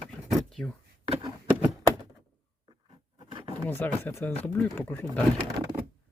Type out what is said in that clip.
Вже потів. Тому зараз я це зроблю і покажу далі.